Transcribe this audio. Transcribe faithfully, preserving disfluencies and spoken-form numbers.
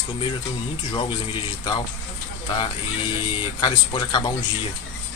Eu mesmo tenho muitos jogos em mídia digital, tá? E, cara, isso pode acabar um dia.